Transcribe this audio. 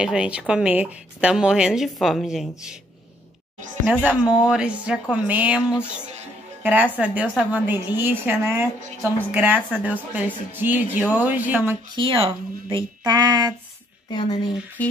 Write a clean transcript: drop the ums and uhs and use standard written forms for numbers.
Pra gente comer. Estamos morrendo de fome, gente. Meus amores, já comemos. Graças a Deus, tá uma delícia, né? Somos graças a Deus por esse dia de hoje. Estamos aqui, ó, deitados. Tem o neném aqui.